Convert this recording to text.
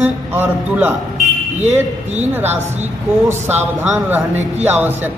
और तुला, ये तीन राशि को सावधान रहने की आवश्यकता।